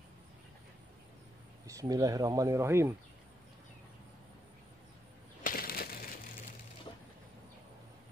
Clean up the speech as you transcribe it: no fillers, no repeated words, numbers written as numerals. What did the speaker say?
Bismillahirrahmanirrahim.